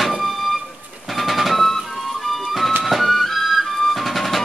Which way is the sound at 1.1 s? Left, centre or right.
Centre.